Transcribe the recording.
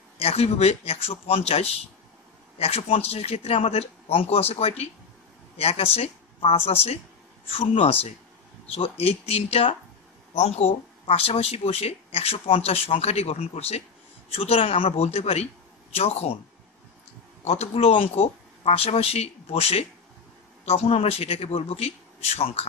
একইভাবে 150, 150-এর ক্ষেত্রে আমাদের অঙ্ক আছে কয়টি? 1 আছে, 5 আছে, 0 আছে। সো এই তিনটা অঙ্ক পাশাপাশি বসে 150 সংখ্যাটি গঠন করছে। সুতরাং আমরা বলতে পারি যখন কতগুলো অঙ্ক পাশাপাশি বসে তখন আমরা সেটাকে বলবো কি সংখ্যা।